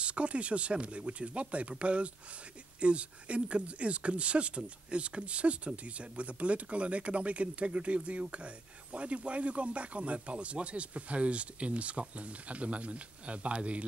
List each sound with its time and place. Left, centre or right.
0.0 s speech: right